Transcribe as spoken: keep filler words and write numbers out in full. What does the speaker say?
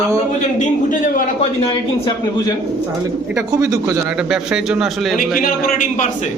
আপনি বুঝেন ডিম ফুটে যাবে, ওরা কয়দিন আগে কিনছে আপনি বুঝেন। তাহলে এটা খুবই দুঃখজনক একটা ব্যবসায়ীর জন্য আসলে। উনি কেনার পরে ডিম পারছে।